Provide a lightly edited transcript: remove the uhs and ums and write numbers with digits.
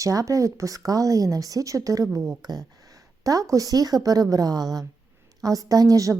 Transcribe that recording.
Чапля відпускала її на всі чотири боки. Так усіх і перебрала. А остання.